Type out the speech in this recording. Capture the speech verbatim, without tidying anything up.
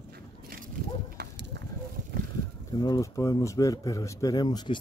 Que no los podemos ver, pero esperemos que